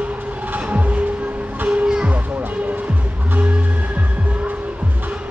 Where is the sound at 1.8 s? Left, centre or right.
Centre.